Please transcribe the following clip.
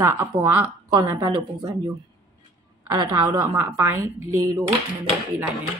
အပေါ်က ကော်လံဘက်လိုပုံစံမျိုး။ အဲ့တော့ ဒါကိုတော့ အမ အပိုင်း 4 လို့ နာမည်ပေးလိုက်မယ်။